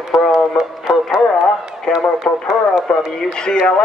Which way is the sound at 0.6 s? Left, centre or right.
Right.